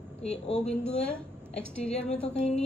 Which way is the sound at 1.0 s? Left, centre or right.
Left.